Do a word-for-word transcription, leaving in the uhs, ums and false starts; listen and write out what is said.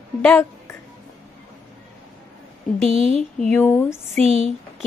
Duck. D U C.